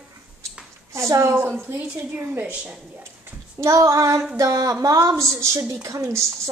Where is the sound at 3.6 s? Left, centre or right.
Right.